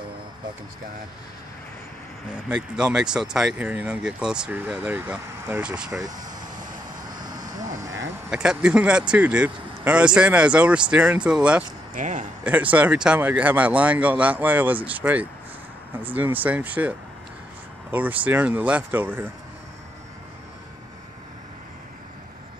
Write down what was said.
Fucking sky. Yeah, don't make so tight here, you know, get closer. Yeah, there you go. There's your straight. Come on, man. I kept doing that too, dude. Remember I was saying I was oversteering to the left? Yeah. So every time I had my line go that way, I wasn't straight. I was doing the same shit. Oversteering the left over here.